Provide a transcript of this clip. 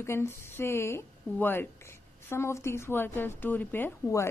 You can say work. Some of these workers do repair work.